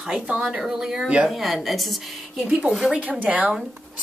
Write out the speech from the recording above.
Python earlier. Yeah. Man, it's just, you know, people really come down.